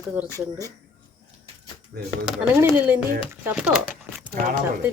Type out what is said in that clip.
കുറച്ചുണ്ട്. അനങ്ങണില്ലല്ലോ. എന്തി ചത്തോ? ചത്തില്ല.